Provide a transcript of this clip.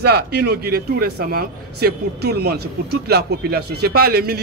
A inauguré tout récemment, c'est pour tout le monde, c'est pour toute la population. C'est pas les militaires.